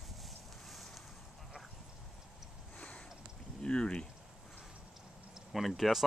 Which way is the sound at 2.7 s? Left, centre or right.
Left.